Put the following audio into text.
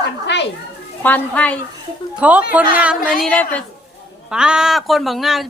ขวัญไพ โถ คนงามอันนี้ได้ไป ป้า คนบ่งาม